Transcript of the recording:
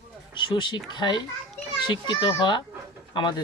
সুশিক্ষায় শিক্ষিত হওয়া আমাদের।